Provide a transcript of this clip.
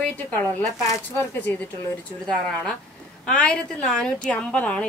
White കളറിലെ patch work ചെയ്തിട്ടുള്ള ഒരു ചുരിദാറാണ്. 1450 ആണ്.